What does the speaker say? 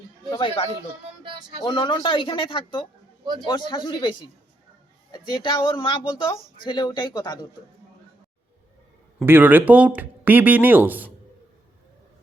সবাই বাড়ির লোক। ও নননটা ওইখানে থাকতো, ওর শাশুড়ি বেশি, যেটা ওর মা বলতো ছেলে ওটাই কথা ধরতো। Bureau report, PB news.